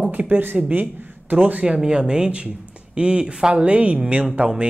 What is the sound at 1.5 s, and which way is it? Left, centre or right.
Speech, right.